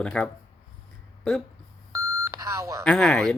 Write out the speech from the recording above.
นะครับปึ๊บ Power. เห็น